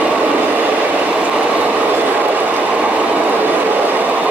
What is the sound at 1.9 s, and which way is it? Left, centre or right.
Train, right.